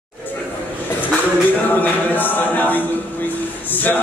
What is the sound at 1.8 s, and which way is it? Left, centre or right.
A capella, left.